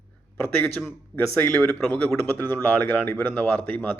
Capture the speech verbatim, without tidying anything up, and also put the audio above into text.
പ്രത്യേകിച്ചും ഗസയിലെ ഒരു പ്രമുഖ കുടുംബത്തിൽ നിന്നുള്ള ആളുകളാണ് ഇവരെന്ന വാർത്തയും.